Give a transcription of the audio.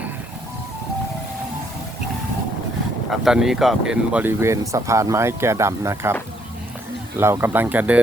ครับตอนนี้ก็เป็นบริเวณสะพานไม้แกดำนะครับ เรากำลังจะเดิน